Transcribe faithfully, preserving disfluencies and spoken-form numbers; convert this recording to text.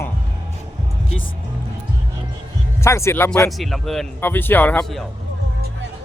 ที่ ช่างศิลป์ลำเพลิน ช่างศิลป์ลำเพลิน Official นะครับ Official.